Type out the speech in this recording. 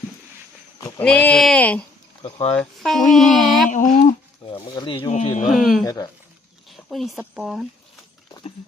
ยก นี่ ค่อย แฟ อุ้ยนี่ไง บ โอ้ ๆเนี่ยมันก็รียุ่งที่เนาะเฮ็ดอ่ะ อุ้ยนี่สปอน